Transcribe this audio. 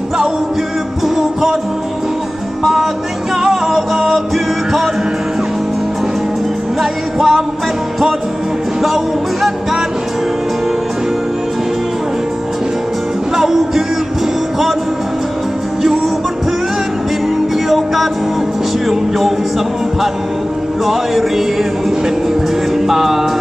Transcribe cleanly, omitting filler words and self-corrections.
เราคือผู้คน ปากกยอก็คือคน ในความเป็นคนเราเหมือนกัน เราคือผู้คน อยู่บนพื้นดินเดียวกัน เชื่อมโยงสัมพันธ์ร้อยเรียงเป็นพื้นป่า